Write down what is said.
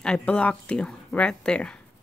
I blocked you right there.